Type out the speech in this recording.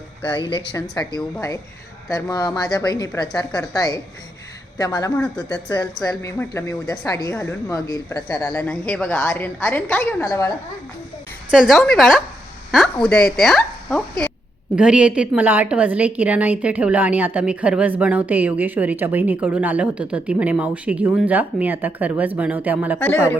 इलेक्शनसाठी उभा आहे. तर मग माझ्या बहिणी प्रचार करताय. त्या मला म्हणत होत्या, चल चल. मी म्हटलं, मी उद्या साडी घालून मग येईल प्रचाराला. नाही. हे बघा आर्यन. आर्यन, काय घेऊन आला बाळा? चल जाऊ मी बाळा. हां, उद्या येते. हां, ओके. घरी येतेत मला 8 वाजले. किराणा इथे ठेवला आणि आता मी खरवस बनवते. योगेश्वरीच्या बहिणीकडून आलं होतं, तर ती म्हणे, मावशी घेऊन जा. मी आता खरवस बनवते, आम्हाला खूप आवडतं.